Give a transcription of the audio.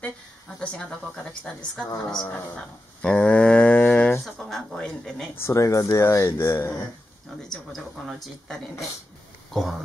て、私がどこから来たんですかって話しかけたの。そこがご縁でね。それが出会いで。でちょこちょここのうち行ったりね。ご飯。